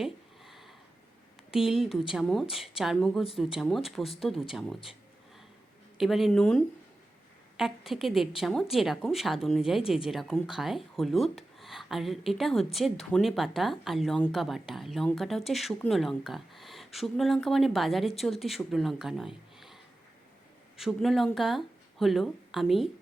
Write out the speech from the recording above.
তিল 2 চামচ, চারমগজ 2 চামচ, পোস্ত 2 চামচ। এবারে নুন 1 থেকে 1.5 চামচ, যেরকম স্বাদ অনুযায়ী যে যেরকম খায়, হলুদ। আর এটা হচ্ছে ধনে পাতা আর লঙ্কা বাটা। লঙ্কাটা হচ্ছে শুকনো লঙ্কা। শুকনো লঙ্কা মানে বাজারের চলতি শুকনো লঙ্কা নয়। শুকনো লঙ্কা হলো আমি।